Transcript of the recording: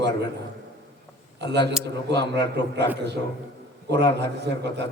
পারবে না। আল্লাহ যতটুকু আমরা টুকটাক কিছু কোরআন হাদিসের কথা।